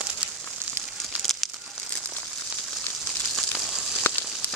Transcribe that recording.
(no speech)